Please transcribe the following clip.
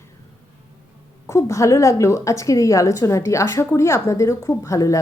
খুব ভালো লাগলো আজকের এই আলোচনাটি, আশা করি আপনাদেরও খুব ভালো লাগবে।